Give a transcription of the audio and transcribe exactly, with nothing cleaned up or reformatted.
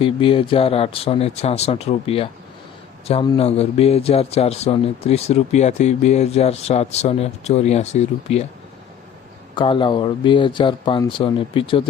બે હજાર આઠસો ને છાસઠ રૂપિયા. જામનગર બે હજાર ચારસો ને ત્રીસ રૂપિયાથી બે હજાર સાતસો ને ચોર્યાસી રૂપિયા. કાલાવડ બે હજાર પાંચસો ને પિચોતેર.